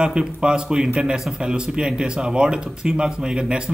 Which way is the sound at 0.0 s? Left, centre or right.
Centre.